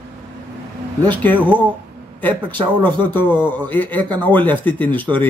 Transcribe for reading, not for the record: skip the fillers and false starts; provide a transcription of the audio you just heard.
Λες και εγώ έπαιξα όλο αυτό έκανα όλη αυτή την ιστορία.